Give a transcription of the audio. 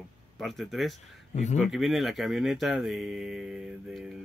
parte 3, y porque viene la camioneta del